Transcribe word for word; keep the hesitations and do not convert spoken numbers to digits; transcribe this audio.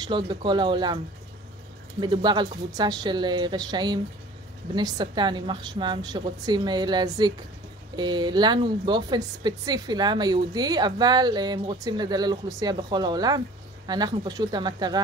לשלוט בכל העולם. מדובר על קבוצה של רשעים, בני שטן, יימח שמם, שרוצים להזיק לנו באופן ספציפי, לעם היהודי, אבל הם רוצים לדלל אוכלוסייה בכל העולם. אנחנו פשוט המטרה.